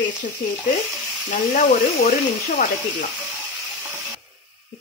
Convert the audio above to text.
பேஸ்ட்டும் சேர்த்து நல்லா ஒரு நிமிஷம் வதக்கிடலாம்.